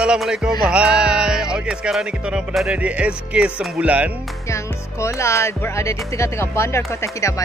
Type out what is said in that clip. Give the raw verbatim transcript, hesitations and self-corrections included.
Assalamualaikum. Hai. Okey, sekarang ni kita orang berada di S K Sembulan. Yang sekolah berada di tengah-tengah bandar Kota Kinabalu.